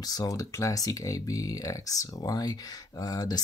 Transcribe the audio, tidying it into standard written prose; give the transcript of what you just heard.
So the classic ABXY, the